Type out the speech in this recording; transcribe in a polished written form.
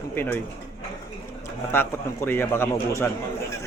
Yung Pinoy, matakot yung Korea baka maubusan.